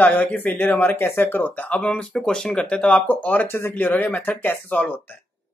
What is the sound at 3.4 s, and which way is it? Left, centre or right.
Speech, left.